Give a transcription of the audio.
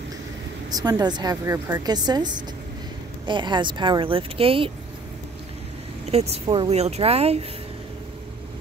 This one does have rear park assist. It has power lift gate. It's four-wheel drive.